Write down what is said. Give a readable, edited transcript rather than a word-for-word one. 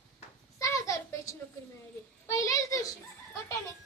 6,000 रुपयाची नोकरी मिळाली. पहिल्याच दिवशी गोट्याने.